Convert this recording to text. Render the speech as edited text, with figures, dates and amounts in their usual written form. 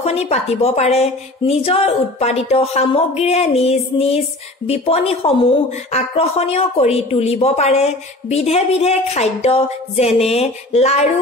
প্ৰদৰ্শনী পাতিব পাৰে। নিজৰ উৎপাদিত সামগ্ৰীৰে নিজ নিজ বিপণীসমূহ আকৰ্ষণীয় কৰি তুলিব পাৰে। বিধে বিধে খাদ্য যেনে লাৰু।